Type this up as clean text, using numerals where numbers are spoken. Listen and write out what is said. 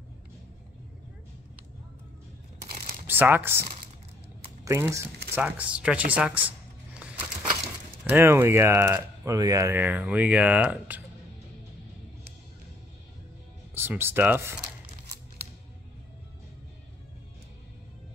Socks. Things. Socks. Stretchy socks. Then we got, what do we got here? We got some stuff.